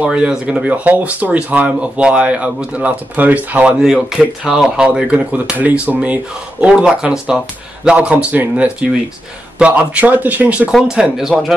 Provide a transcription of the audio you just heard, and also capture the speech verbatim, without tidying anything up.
Worry, there's going to be a whole story time of why I wasn't allowed to post, how I nearly got kicked out, how they were going to call the police on me, all of that kind of stuff. That'll come soon in the next few weeks. But I've tried to change the content, is what I'm trying.